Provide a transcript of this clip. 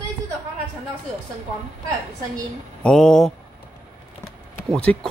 这一只的话，它强调是有声光，它有声音。哦，哇，这。